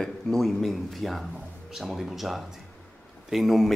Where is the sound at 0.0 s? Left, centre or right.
Centre.